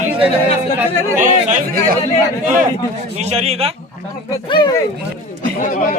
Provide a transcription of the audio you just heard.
इशारी का?